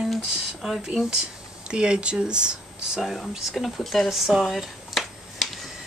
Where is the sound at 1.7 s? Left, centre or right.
Centre.